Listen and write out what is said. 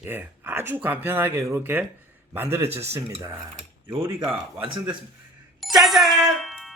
예, 아주 간편하게 이렇게 만들어졌습니다. 요리가 완성됐습니다. 짜잔!